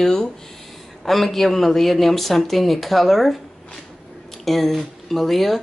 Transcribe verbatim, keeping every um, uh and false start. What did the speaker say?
I'm gonna give Malia and them something to color. And Malia.